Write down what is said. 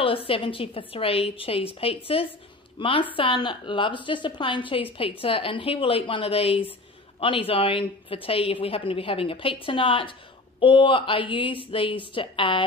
$2.70 for 3 cheese pizzas. My son loves just a plain cheese pizza, and he will eat one of these on his own for tea if we happen to be having a pizza night, or I use these to add.